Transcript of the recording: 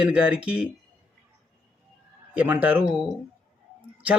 గారికి ఏమంటారు, చాలా.